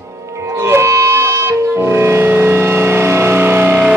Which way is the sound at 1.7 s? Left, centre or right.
Right.